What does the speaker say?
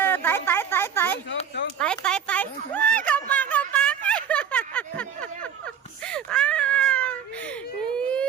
ไต ไต ไต ไต ไต ไต ไต เข้าปาก เข้าปาก